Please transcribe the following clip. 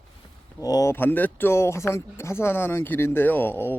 반대쪽 하산하는 길인데요.